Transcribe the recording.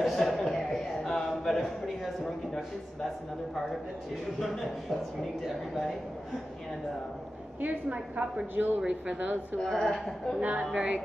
But everybody has their own conductance, so that's another part of it too. It's unique to everybody. And Here's my copper jewelry for those who are not very